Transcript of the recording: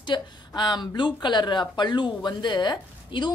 Blue colour பல்லு வந்து இதுவும்.